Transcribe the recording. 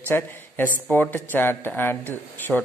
Chat, export chat and short.